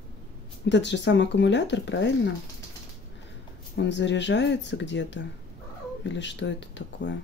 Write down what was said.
Вот это же сам аккумулятор, правильно? Он заряжается где-то? Или что это такое?